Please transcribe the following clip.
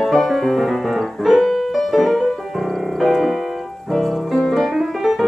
(no speech)